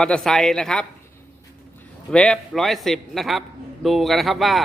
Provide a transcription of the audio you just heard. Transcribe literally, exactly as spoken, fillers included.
อเตอร์ไซค์นะครับ เวฟร้อยสิบนะครับ ดูกันนะครับว่า